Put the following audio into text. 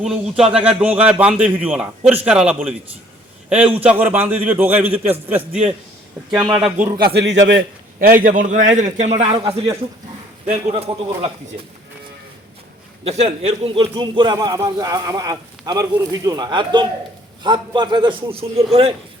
কোনো উঁচা জায়গায় ডোঙায় বাঁধে ভিডিও না, পরিষ্কার আলা বলে দিচ্ছি। এই উঁচা করে বাঁধে দিবে, ডোগায় বেঁধে পেঁচ পেঁচ দিয়ে ক্যামেরাটা গরুর কাছে নিয়ে যাবে। এই যে মনে করেন, এই যে ক্যামেরাটা আরো কাছে নিয়ে আসুক, দেখেন গরুটা কত বড় লাগতেছে, দেখছেন? এরকম করে জুম করে আমার আমার আমার আমার গরু ভিডিও না, একদম হাত পাটা সুন্দর করে।